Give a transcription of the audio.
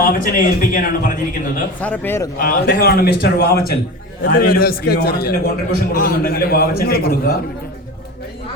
വാവച്ചനെ ഏൽപ്പിക്കാനാണ് പറഞ്ഞിരിക്കുന്നത്. അദ്ദേഹമാണ് മിസ്റ്റർ വാവച്ചൻ. ആരെങ്കിലും ഈ ഓണത്തിന്റെ കോൺട്രിബ്യൂഷൻ കൊടുക്കുന്നുണ്ടെങ്കിൽ വാവച്ചനെ കൊടുക്കുക.